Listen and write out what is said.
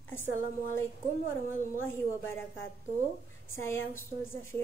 Assalamualaikum warahmatullahi wabarakatuh. Saya Husnul Zafira.